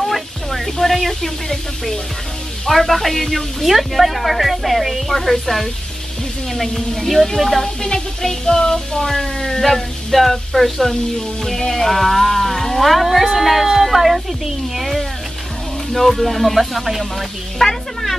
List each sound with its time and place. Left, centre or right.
0.0 s music: centre
2.6 s speech: centre
6.5 s music: centre
7.6 s music: centre
10.1 s speech: centre